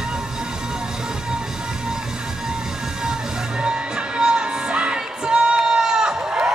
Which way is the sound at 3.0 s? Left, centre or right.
Centre.